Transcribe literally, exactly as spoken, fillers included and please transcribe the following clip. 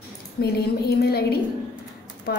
Me email I D.